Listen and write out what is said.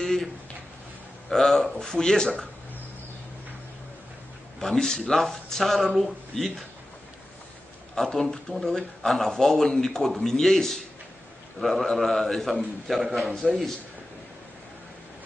Fohy ezaka, mba misy lafy tsara aloha hita ataon'ny mpitondra hoe anavao ny code minier izy raha efa mikarakara an'izay izy.